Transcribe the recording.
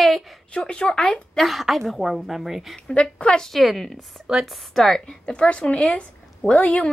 Sure, I have a horrible memory. The questions. Let's start. The first one is, will you